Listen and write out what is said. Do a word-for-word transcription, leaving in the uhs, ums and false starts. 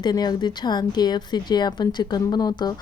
त्याने अगदी छान के एफ सी जे आपण चिकन बनवतो.